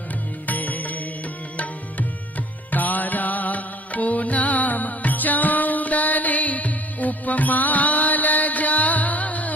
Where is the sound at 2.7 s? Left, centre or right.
Left.